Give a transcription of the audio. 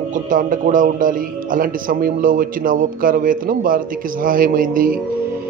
కొంత అండ కూడా ఉండాలి. అలాంటి సమయంలో వచ్చిన ఉపకార వేతనం భారతికి సహాయమైంది.